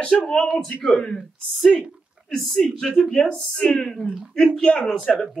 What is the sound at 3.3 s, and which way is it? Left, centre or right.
A man's voice, centre.